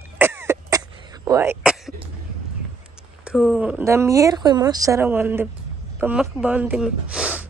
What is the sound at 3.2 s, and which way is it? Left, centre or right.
Speech, centre.